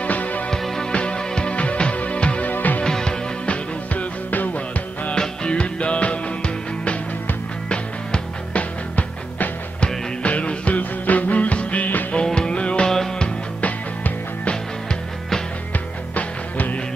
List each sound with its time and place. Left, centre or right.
0.0 s music: left
0.5 s music: centre
0.9 s music: left
2.5 s music: left
2.8 s music: centre
3.4 s music: left
5.1 s music: left
10.2 s music: left
12.3 s music: left
12.9 s music: centre
13.6 s music: left
16.2 s music: left